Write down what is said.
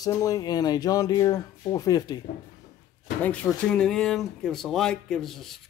Assembly in a John Deere 450. Thanks for tuning in. Give us a like, give us a subscribe.